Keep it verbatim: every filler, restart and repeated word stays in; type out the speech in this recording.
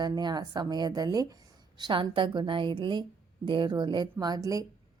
ಆ ಸಮಯದಲ್ಲಿ ಶಾಂತ ಗುಣ ಇರಲಿ, ದೇವರು ಒಳ್ಳೇದು ಮಾಡಲಿ.